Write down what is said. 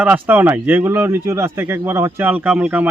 রাস্তাও নাই, যেগুলো নিচু রাস্তা একবার হচ্ছে হালকা মালকা।